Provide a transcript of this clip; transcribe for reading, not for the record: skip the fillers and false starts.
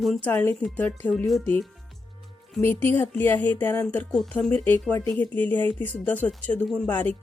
धुवून चाळणीत निथळत ठेवली होती. मेथी घातली आहे. त्यानंतर कोथिंबीर एक वाटी घेतलेली आहे, ती सुद्धा स्वच्छ धुवून बारीक.